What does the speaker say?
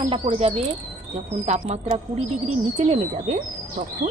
ঠান্ডা পড়ে যাবে, যখন তাপমাত্রা 20 ডিগ্রি নিচে নেমে যাবে, তখন।